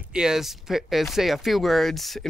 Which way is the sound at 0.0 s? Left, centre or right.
Centre.